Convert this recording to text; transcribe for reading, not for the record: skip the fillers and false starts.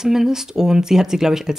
Zumindest. Und sie hat sie, glaube ich, als